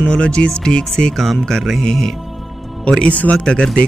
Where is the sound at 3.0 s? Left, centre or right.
Left.